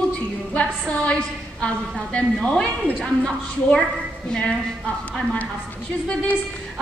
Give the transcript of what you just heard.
To your website without them knowing, which I'm not sure, I might have some issues with this.